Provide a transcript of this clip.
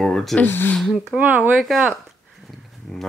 Forward to. Come on, wake up. No.